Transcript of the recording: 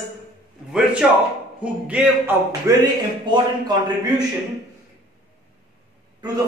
Virchow who gave a very important contribution to the